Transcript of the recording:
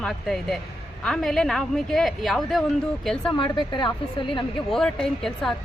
ಆಗ್ತಾ ಇದೆ. ಆಮೇಲೆ ನಮಗೆ ಯಾವುದೇ ಒಂದು ಕೆಲಸ ಮಾಡಬೇಕಾದ್ರೆ ಆಫೀಸಲ್ಲಿ ನಮಗೆ ಓವರ್ ಟೈಮ್ ಕೆಲಸ.